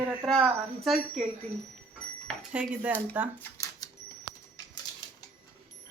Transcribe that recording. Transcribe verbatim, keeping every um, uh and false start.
ಇವ್ರ ಹತ್ರ ರಿಸಲ್ಟ್ ಕೇಳ್ತೀನಿ ಹೇಗಿದೆ ಅಂತ.